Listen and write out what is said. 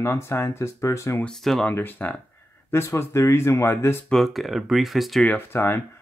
Non-scientist person would still understand. This was the reason why this book, A Brief History of Time,